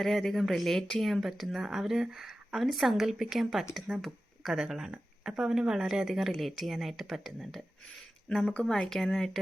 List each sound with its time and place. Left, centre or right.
0.0 s a woman's voice: centre